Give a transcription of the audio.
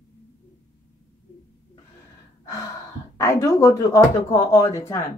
I do go to altar call all the time.